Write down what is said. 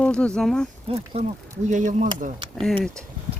Olduğu zaman Heh, tamam. Bu yayılmaz daha. Evet.